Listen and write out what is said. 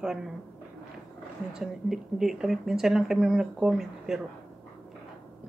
Ano, minsan, hindi kami, minsan lang kami nag-comment, pero.